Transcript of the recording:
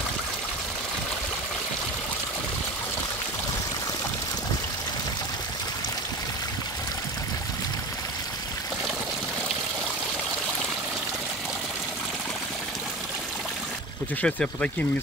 Путешествие по таким местам.